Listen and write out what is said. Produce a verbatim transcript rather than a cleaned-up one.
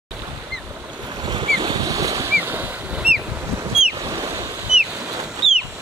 (no speech)